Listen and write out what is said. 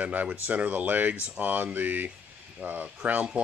And I would center the legs on the crown point.